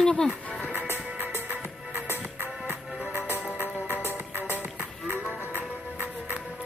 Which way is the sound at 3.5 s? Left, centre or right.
Right.